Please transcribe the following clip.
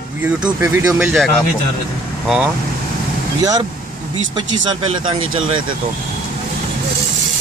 YouTube पे video मिल जाएगा आपको। चल रहे थे। हाँ यार, 20-25 साल पहले तांगे चल रहे थे तो।